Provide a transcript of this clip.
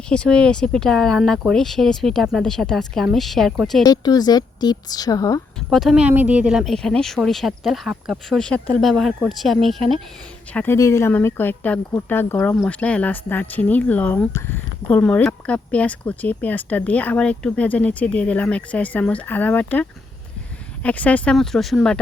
খিচুড়ি রেসিপিটা রান্না করি সেই রেসিপিটা আপনাদের সাথে আজকে আমি শেয়ার করছি A to Z tips সহ। প্রথমে আমি দিয়ে দিলাম এখানে সরিষার তেল, হাফ কাপ সরিষার তেল ব্যবহার করছি আমি এখানে। সাথে দিয়ে দিলাম আমি কয়েকটা গোটা গরম মশলা, এলাচ, দারচিনি, লং, গোলমরিচ, হাফ কাপ পেঁয়াজ কুচি। পেঁয়াজটা দিয়ে আবার একটু ভেজে নিচ্ছি। দিয়ে দিলাম 1 চায়ের চামচ আদা বাটা, 1 চায়ের চামচ রসুন বাটা।